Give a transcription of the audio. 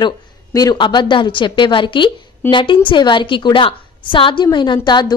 వీరు అబద్ధాలు చెప్పేవారికి, నటించేవారికి కూడా సాధ్యమైనంత